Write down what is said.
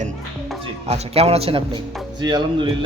জি। আচ্ছা, কেমন আছেন আপনি? জি, আলহামদুলিল্লাহ।